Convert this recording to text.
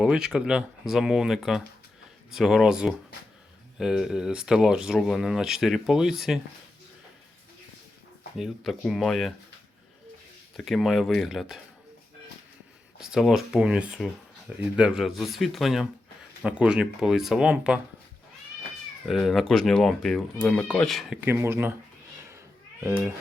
Поличка для замовника. Цього разу стелаж зроблений на 4 полиці. І от такий має вигляд. Стелаж повністю йде вже з освітленням. На кожній полиці лампа. На кожній лампі вимикач, який можна.